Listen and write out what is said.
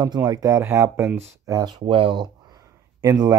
Something like that happens as well in the